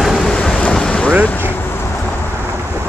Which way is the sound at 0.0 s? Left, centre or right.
Centre.